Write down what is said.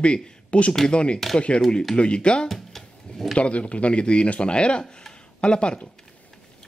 Που σου κλειδώνει το χερούλι λογικά. Τώρα δεν το κλειδώνει γιατί είναι στον αέρα, αλλά πάρ' το.